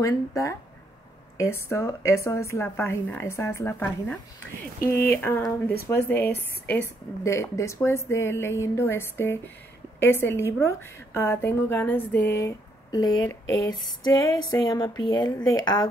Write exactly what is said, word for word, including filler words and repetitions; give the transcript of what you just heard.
Cuenta esto, eso es la página, esa es la página. Y um, después de, es, es de, después de leyendo este, ese libro, uh, tengo ganas de leer este, se llama Piel de Agua.